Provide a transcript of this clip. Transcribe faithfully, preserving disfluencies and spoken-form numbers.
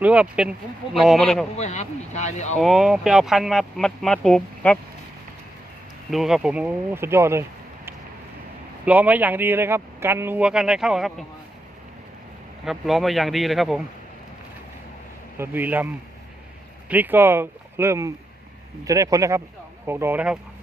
หรือว่าเป็น ผมผม หน่อมาเลยครับ ผมไปหาพี่ชายนี่เอา อ๋อไปเอาพันธุ์มามามาปลูกครับ ดูครับผมโอ้สุดยอดเลยล้อมไว้อย่างดีเลยครับ กันวัวกันอะไรเข้าครับ ครับล้อมไว้อย่างดีเลยครับผม ส่วนบุรีรัมย์ พริกก็เริ่ม จะได้ผลแล้วครับออกดอกแล้วครับ